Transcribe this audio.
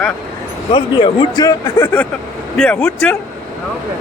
બસ બેહું જ છે, બેહું જ છે.